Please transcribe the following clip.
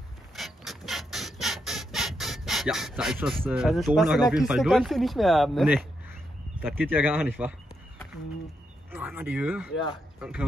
Ja, da ist das Domlager auf jeden Fall durch. Kannst du nicht mehr haben, ne? Nee, das geht ja gar nicht, wa? Noch einmal die Höhe. Ja. Dann können